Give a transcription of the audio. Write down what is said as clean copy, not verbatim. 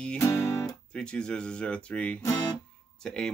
E32003 to A